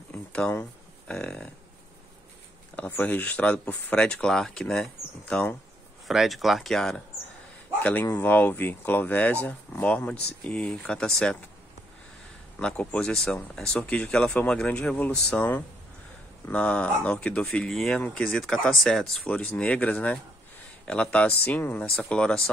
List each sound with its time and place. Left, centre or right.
0.1 s a sound: centre
1.0 s speech: centre
2.9 s speech: left
6.0 s speech: centre
7.8 s speech: left; by 11.3 s centre
12.5 s speech: centre
13.7 s speech: centre
16.4 s speech: centre
17.6 s speech: centre
19.3 s speech: centre